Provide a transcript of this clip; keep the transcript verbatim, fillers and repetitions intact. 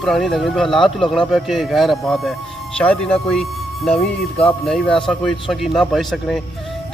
पुरानी लगनी, हालात लगना पिया कि गैर आबाद है। शायद इन्हें कोई नवी ईदगाह बनाई, वैसा कोई तुसें गी ना बाई सकने।